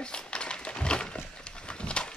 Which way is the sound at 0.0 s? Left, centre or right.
Left.